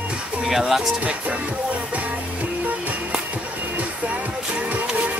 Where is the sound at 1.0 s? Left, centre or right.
Centre.